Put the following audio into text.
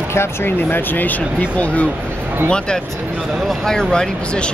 Capturing the imagination of people who want that, you know, that little higher riding position.